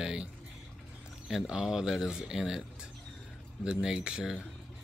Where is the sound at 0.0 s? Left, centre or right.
Centre.